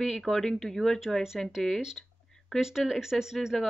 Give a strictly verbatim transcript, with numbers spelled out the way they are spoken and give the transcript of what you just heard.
According to your choice and taste. Crystal accessories लगा।